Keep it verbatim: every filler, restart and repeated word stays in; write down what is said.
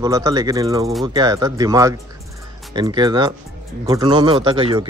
बोला था, लेकिन इन लोगों को क्या आया था, दिमाग इनके ना घुटनों में होता कईयों के।